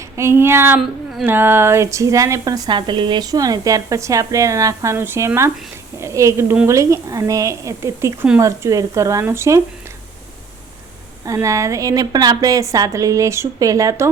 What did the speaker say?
અહીંયા જીરાને પણ સાતળી લેશું અને ત્યાર પછી આપણે નાખવાનું છે એમાં એક ડુંગળી અને તીખું મરચું એડ કરવાનું છે અને એને પણ આપણે સાતળી લઈશું પહેલાં તો.